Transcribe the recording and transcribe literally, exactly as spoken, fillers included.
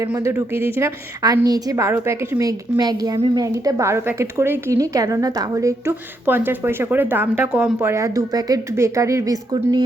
মধ্যে ঢুকিয়ে দিয়েছিলাম। আর নিয়েছি বারো প্যাকেট ম্যাগি। আমি ম্যাগিটা বারো প্যাকেট করেই কিনি, কেননা তাহলে একটু পঞ্চাশ পয়সা করে দামটা কম পড়ে। আর দু প্যাকেট বেকারির বিস্কুট নিয়ে।